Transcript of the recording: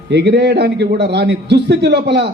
ఎగిరేయడానికి కూడా రాని దుస్థితి లోపల.